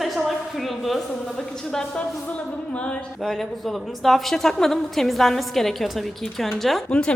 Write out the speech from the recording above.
Eşyalar kuruldu. Sonunda bakın şurada hatta buzdolabım var. Böyle buzdolabımız. Daha fişe takmadım. Bu temizlenmesi gerekiyor tabii ki ilk önce. Bunu